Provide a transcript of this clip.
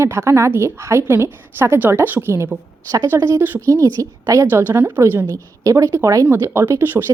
ঢাকা না দিয়ে হাই ফ্লেমে শাকের জলটা শুকিয়ে নেব। শাকের জলটা যেহেতু শুকিয়ে নিয়েছি, তাই আর জল ঝরানোর প্রয়োজন নেই। এরপর একটি কড়াইয়ের মধ্যে অল্প একটু সর্ষে।